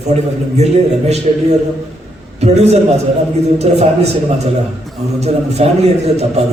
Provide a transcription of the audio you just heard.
45 film ಇರಲಿ. ರಮೇಶ್ ರೆಡ್ಡಿ ಅವರು producer ಮಾತ್ರ. ನಮಗೆ ಇದು ಒಂಥರ ಫ್ಯಾಮಿಲಿ ಸಿನಿಮಾ ಥರ. ಅವರು ಒಂಥರ ನಮ್ಮ ಫ್ಯಾಮಿಲಿ ಅಂದರೆ ತಪ್ಪಾಗಲ್ಲ.